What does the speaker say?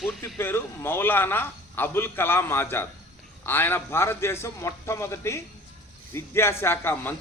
పూర్తి పేరు మౌలానా అబుల్ కలాం ఆజాద్. ఆయన భారతదేశం మొట్టమొదటి విద్యాశాఖ మంత్రి.